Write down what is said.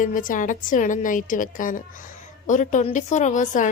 വെച്ച് അടച്ച് വേണം നൈറ്റ് വെക്കാൻ. ഒരു 24 അവേഴ്സാണ്.